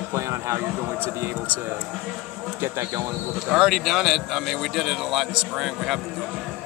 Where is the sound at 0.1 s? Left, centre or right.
Right.